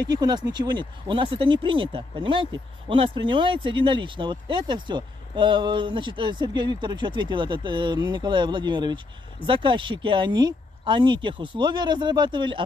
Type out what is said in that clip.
Никаких у нас ничего нет. У нас это не принято, понимаете? У нас принимается единолично. Вот это все, значит, Сергею Викторовичу ответил этот Николай Владимирович. Заказчики они тех условия разрабатывали, а